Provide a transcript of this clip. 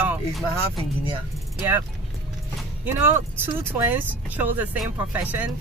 He's my half engineer. Yep. You know, two twins chose the same profession.